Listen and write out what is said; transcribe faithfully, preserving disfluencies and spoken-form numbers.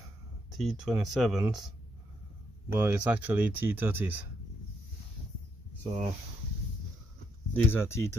T twenty-sevens, but it's actually T thirties. So these are T.